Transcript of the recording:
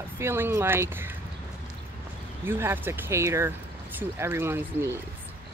Feeling like you have to cater to everyone's needs.